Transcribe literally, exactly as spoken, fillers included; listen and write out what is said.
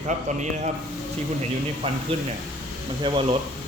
ครับตอนนี้นะครับที่คุณเห็นอยู่นี่ควันขึ้นเนี่ยไม่ใช่ว่ารถ